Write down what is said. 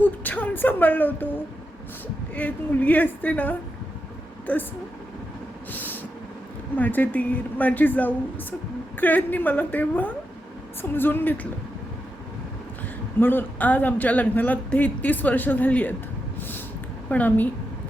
खूप छान सांभाळलं होतं. एक मुलगी असते ना तसं. माझे दीर, माझी जाऊ, सगळ्यांनी मला तेव्हा समजून घेतलं. म्हणून आज आमच्या लग्नाला 33 वर्ष झाली आहेत, पण आम्ही.